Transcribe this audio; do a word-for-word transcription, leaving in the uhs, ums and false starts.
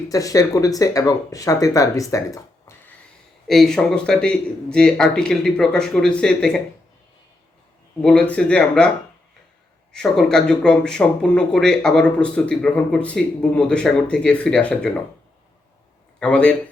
Picture share করেছে এবং সাথে তার বিস্তারিত। এই সংস্থাটি যে আর্টিকেলটি প্রকাশ করেছে, দেখেন, বলেছে যে আমরা সকল কার্যক্রম সম্পূর্ণ করে আবারও প্রস্তুতি গ্রহণ করছি ভূমধ্যসাগর থেকে ফিরে আসার জন্য। আমাদের।